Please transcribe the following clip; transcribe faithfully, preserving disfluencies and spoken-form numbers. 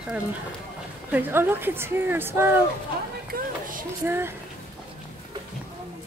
Um, place. Oh look, it's here as well. Oh my gosh. Yeah.